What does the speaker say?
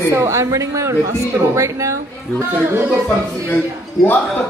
So I'm running my own hospital right now. Segundo, el cuarto.